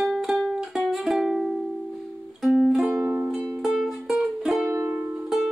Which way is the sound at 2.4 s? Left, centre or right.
Centre.